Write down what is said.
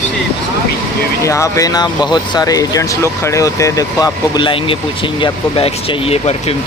यहाँ पे ना बहुत सारे एजेंट्स लोग खड़े होते हैं। देखो आपको बुलाएंगे, पूछेंगे आपको बैग्स चाहिए, परफ्यूम।